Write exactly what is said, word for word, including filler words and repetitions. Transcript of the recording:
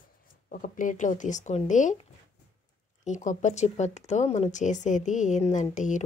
ఒక ప్లేట్లో తీసుకోండి. ఈ కొబ్బరి చిప్పలతో మనం చేసేది ఏంటంటే ఈ.